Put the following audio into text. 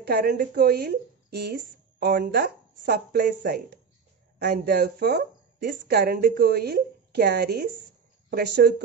Current coil is on the supply side and therefore this current coil carries pressure.